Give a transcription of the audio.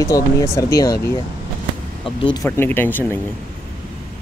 तो अब नहीं है, सर्दियाँ आ गई है, अब दूध फटने की टेंशन नहीं है।